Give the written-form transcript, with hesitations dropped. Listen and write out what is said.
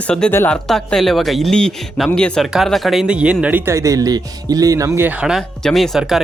ಸದ್ಯದಲ್ಲಿ ಅರ್ಥ ಆಗ್ತಾ ಇಲ್ಲ ಇವಾಗ. ಇಲ್ಲಿ ನಮಗೆ ಸರ್ಕಾರದ ಕಡೆಯಿಂದ ಏನು ನಡೀತಾ ಇದೆ, ಇಲ್ಲಿ ನಮಗೆ ಹಣ ಜಮೆ ಸರ್ಕಾರ.